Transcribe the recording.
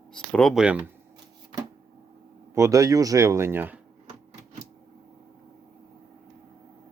Спробуємо. Подаю живлення.